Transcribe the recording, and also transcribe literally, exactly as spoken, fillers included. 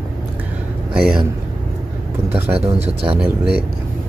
Ayan. Punta ka doon sa channel ulit.